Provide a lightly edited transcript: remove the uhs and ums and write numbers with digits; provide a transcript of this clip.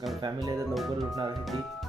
कारण फॅमिली आहे तर लवकर उठणार आहे ती.